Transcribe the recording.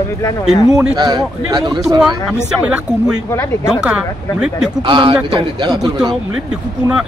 Enuwo ne trɔ, ne nuwo trɔa, ame sia ame la ko nue. Donc mle ɖe kuku na míatɔ Togotɔ, mle ɖe kuku na.